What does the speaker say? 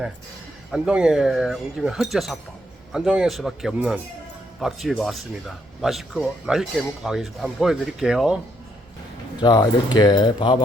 안동에 온 김에 헛제사밥, 안동에서밖에 없는 밥집에 왔습니다. 맛있게 먹고 가겠습니다. 한번 보여드릴게요. 자, 이렇게 밥.